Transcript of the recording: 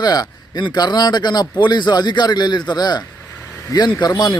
ಇನ್ನು ಕರ್ನಾಟಕನ ಪೊಲೀಸ್ ಅಧಿಕಾರಿಗಳು ಎಲ್ಲಿರ್ತಾರೆ? ಏನು ಕರ್ಮ ನೀವು?